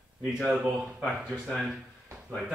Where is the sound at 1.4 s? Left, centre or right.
Centre.